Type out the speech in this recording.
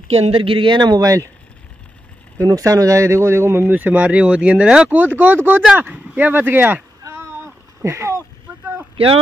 के अंदर गिर गया ना मोबाइल तो नुकसान हो जाएगा। देखो देखो मम्मी उसे मार रही है होद के अंदर। कूद कूद कूद जा, ये बच गया। क्या?